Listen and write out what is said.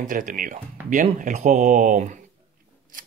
Entretenido. Bien, el juego.